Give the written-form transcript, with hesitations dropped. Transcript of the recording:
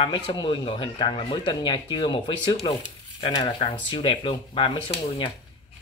3m60, ngoại hình cần là mới tinh nha, chưa một vết xước luôn. Cái này là cần siêu đẹp luôn, 3m60 nha.